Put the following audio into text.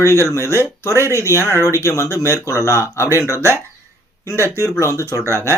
ஊழியர்கள் மீது துறை ரீதியான நடவடிக்கை வந்து மேற்கொள்ளலாம் அப்படின்றத இந்த தீர்ப்புல வந்து சொல்றாங்க.